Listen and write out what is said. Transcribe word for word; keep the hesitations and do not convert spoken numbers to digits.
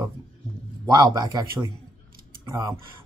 A while back, actually. Um,